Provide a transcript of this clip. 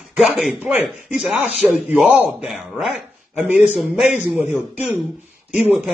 God ain't playing. He said, I'll shut you all down, right? I mean, it's amazing what he'll do, even with